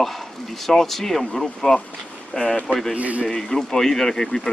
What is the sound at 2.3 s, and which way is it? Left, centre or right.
Speech, left.